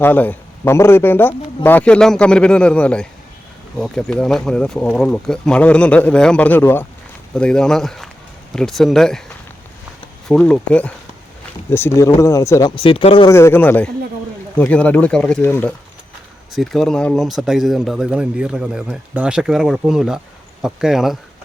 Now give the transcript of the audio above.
അല്ലേ? Bumper repaint, ബാക്കിയെല്ലാം company paint തന്നെ വരുന്നതല്ലേ? ഓക്കെ, അപ്പോൾ ഇതാണ് വണ്ടിയുടെ ഓവറോൾ ലുക്ക്. മഴ വരുന്നുണ്ട്, വേഗം പറഞ്ഞു വിടുക. അപ്പോൾ ഇതാണ് റിറ്റ്സിന്റെ full look. Just interior കൂടി ഒന്ന് കാണിച്ചു തരാം. സീറ്റ് കവർ വേറെ ചെയ്തേക്കുന്നതല്ലേ? നോക്കി, നല്ല അടിപൊളി കവറൊക്കെ ചെയ്തിട്ടുണ്ട്. സീറ്റ് കവർ നാലെണ്ണം സെറ്റാക്കി ചെയ്തിട്ടുണ്ട്. അത് ഇതാണ് ഇൻറ്റീരിയറൊക്കെ വന്നേക്കുന്നത്. ഡാഷൊക്കെ വേറെ കുഴപ്പമൊന്നുമില്ല, പക്കയാണ്.